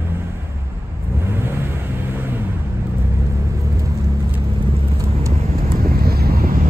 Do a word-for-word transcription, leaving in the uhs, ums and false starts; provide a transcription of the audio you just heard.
(no speech)